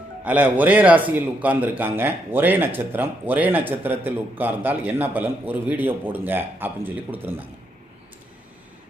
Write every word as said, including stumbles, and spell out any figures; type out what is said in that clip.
அதில் ஒரே ராசியில் உட்கார்ந்துருக்காங்க, ஒரே நட்சத்திரம், ஒரே நட்சத்திரத்தில் உட்கார்ந்தால் என்ன பலன், ஒரு வீடியோ போடுங்க அப்படின்னு சொல்லி கொடுத்துருந்தாங்க.